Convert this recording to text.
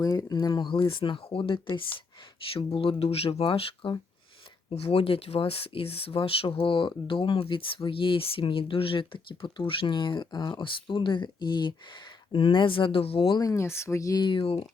Ви не могли знаходитись, що було дуже важко. Уводять вас із вашого дому, від своєї сім'ї. Дуже такі потужні остуди і незадоволення своєю.